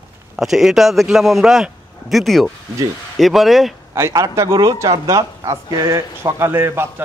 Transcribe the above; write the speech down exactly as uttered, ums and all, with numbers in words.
আচ্ছা, এটা দেখলাম আমরা দ্বিতীয়। জি। এবারে আরেকটা গরু চার দাঁত, আজকে সকালে বাচ্চা।